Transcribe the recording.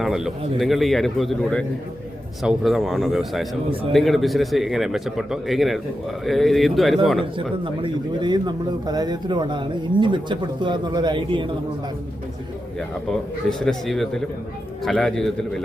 ആണല്ലോ. നിങ്ങളുടെ ഈ അനുഭവത്തിലൂടെ സൗഹൃദമാണോ വ്യവസായ സൗഹൃദം? നിങ്ങളുടെ ബിസിനസ് എങ്ങനെ മെച്ചപ്പെട്ടോ? എങ്ങനെ, എന്തു അനുഭവമാണ്? തീർച്ചയായിട്ടും നമ്മൾ ഇതുവരെയും നമ്മൾ പരാജയത്തിലുമാണ്. ഇനി മെച്ചപ്പെടുത്തുക എന്നുള്ളൊരു ഐഡിയയാണ് നമ്മൾ ഉണ്ടാക്കുന്നത്. അപ്പോൾ ബിസിനസ് ജീവിതത്തിലും കലാജീവിതത്തിലും.